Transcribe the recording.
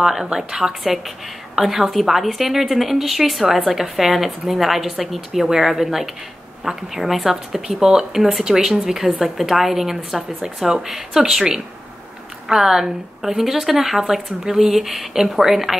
Of like toxic, unhealthy body standards in the industry. So as like a fan, it's something that I just like need to be aware of and like not compare myself to the people in those situations, because like the dieting and the stuff is like so extreme. But I think it's just gonna have like some really important